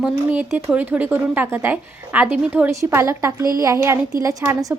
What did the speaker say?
म्हणून मी येथे थोडी थोडी करून टाकत आहे. आधी मी थोडीशी पालक टाकलेली आहे आणि तिला छान असं.